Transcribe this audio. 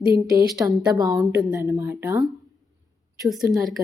దీని టేస్ట్ అంతా బాగుంటుందన్నమాట. చూస్తున్నారు కదా.